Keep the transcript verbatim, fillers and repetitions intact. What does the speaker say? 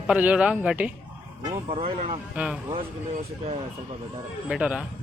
ವ್ಯಾಪಾರ ಜೋರ ಘಾಟಿ? ಹ್ಞೂ, ಪರವಾಗಿಲ್ಲ ಅಣ್ಣ. ಹಾಂ. ಹೋದಕ್ಕಿಂತ ಈ ವರ್ಷಕ್ಕೆ ಸ್ವಲ್ಪ ಬೆಟರ್. ಬೆಟರಾ?